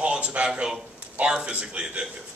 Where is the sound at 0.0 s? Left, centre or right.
Right.